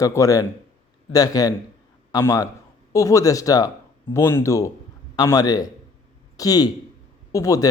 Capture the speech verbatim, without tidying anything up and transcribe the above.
করেন। দেখেন আমার উপদেষ্টা বন্ধু আমারে কি উপদেশ।